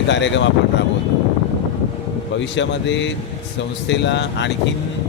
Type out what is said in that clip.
कार्यक्रम आपण राबवतो. भविष्यामध्ये संस्थेला आणखीन.